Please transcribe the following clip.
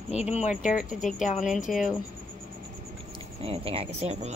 Needed more dirt to dig down into. I don't even think I can see him from